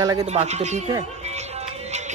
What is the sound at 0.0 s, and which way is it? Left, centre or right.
Speech, centre.